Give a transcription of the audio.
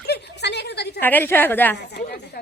আগে দি থৈ আকৌ যা।